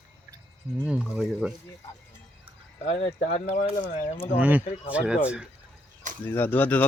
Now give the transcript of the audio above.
হয়ে যাবে। চার না বানালে এর মধ্যে অনেকখানি খাবার দেওয়া হয়েছে। দু হাতে।